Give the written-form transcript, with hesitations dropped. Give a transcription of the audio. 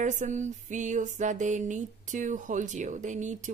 Person feels that they need to hold you, they need to